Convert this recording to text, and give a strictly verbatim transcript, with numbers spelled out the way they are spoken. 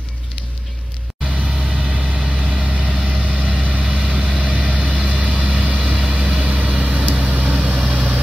(no speech)